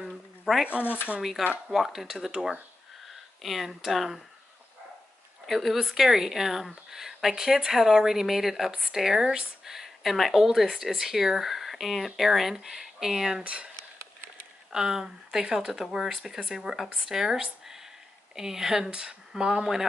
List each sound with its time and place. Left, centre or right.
0.0 s a sound: centre
0.8 s speech: left
1.7 s speech: centre
5.5 s speech: centre
13.4 s speech: right
14.7 s speech: centre